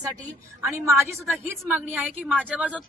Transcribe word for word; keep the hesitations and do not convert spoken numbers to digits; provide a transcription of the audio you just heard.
साठी आणि माझी सुद्धा हीच मागणी आहे की माझ्यावर जो.